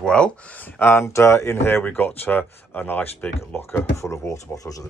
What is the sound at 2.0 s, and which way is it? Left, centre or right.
Speech, left.